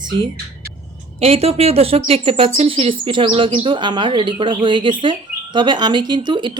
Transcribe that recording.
এই তো প্রিয় দর্শক দেখতে পাচ্ছেন শিরিষ পিঠাগুলো কিন্তু আমার রেডি করা হয়ে গেছে। তবে আমি কিন্তু একটু